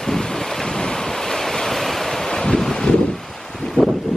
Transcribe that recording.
(no speech)